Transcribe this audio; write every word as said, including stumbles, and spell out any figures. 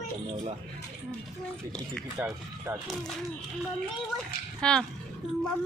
हाँ।